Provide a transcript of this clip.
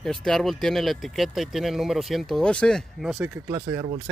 Este árbol tiene la etiqueta y tiene el número 112. No sé qué clase de árbol sea.